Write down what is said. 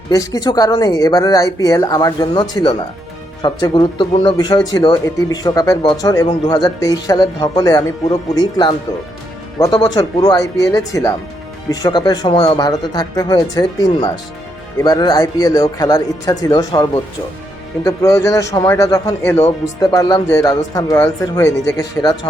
বেশ কিছু কারণেই এবারের আইপিএল আমার জন্য ছিল না। সবচেয়ে গুরুত্বপূর্ণ বিষয় ছিল এটি বিশ্বকাপের বছর এবং 2023 সালের ধকলে আমি পুরোপুরি ক্লান্ত। গত বছর পুরো আইপিএলে ছিলাম, বিশ্বকাপের সময়ও ভারতে থাকতে হয়েছে 3 মাস। এবারের আইপিএলেও খেলার ইচ্ছা ছিল সর্বোচ্চ, কিন্তু প্রয়োজনের সময়টা যখন এলো বুঝতে পারলাম যে রাজস্থান রয়্যালসের হয়ে নিজেকে সেরা।